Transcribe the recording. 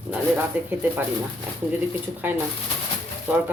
নাহলে রাতে খেতে পারি না। এখন যদি কিছু খাই না, তরকারি।